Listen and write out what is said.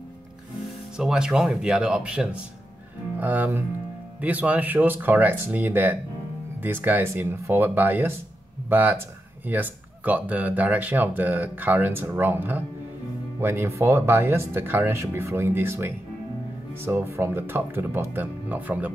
So what's wrong with the other options? This one shows correctly that this guy is in forward bias, but he has got the direction of the current wrong. Huh? When in forward bias, the current should be flowing this way. So from the top to the bottom, not from the